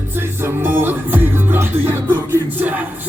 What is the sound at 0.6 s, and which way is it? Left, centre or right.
Music, right.